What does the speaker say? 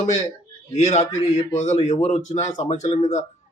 ఏ రాత్రి ఏ పగలు ఎవరు వచ్చినా సమస్యల మీద.